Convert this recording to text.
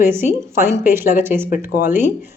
వేసి fine paste లాగా చేసి పెట్టుకోవాలి.